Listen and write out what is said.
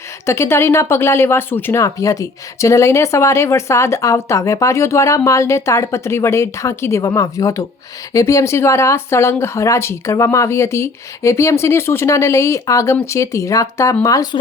તકેદારીના પગલાં લેવા સૂચના આપી હતી, જેને લઈને સવારે વરસાદ આવતા વેપારીઓ દ્વારા માલને તાડપત્રી વડે ઢાંકી દેવામાં આવ્યો હતો. એપીએમસી દ્વારા સળંગ હરાજી કરવામાં આવી હતી. એપીએમસીની સૂચનાને લઈ આગમચેતી રાખતા માલ.